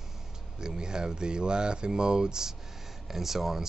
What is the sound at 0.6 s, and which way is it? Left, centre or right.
Speech, right.